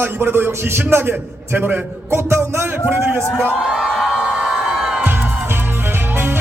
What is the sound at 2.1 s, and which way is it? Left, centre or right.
Speech, right.